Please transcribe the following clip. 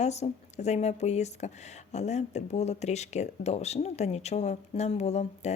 Часу займе поїздка, але було трішки довше. Ну та нічого, нам було теж.